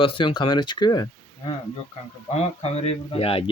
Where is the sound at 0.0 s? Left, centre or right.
Left.